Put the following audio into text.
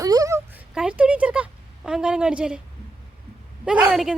കഴുത്തുണി ചെറുക്ക അഹങ്കാരം കാണിച്ചാലേ. ഇതെന്താ കാണിക്കുന്നത്?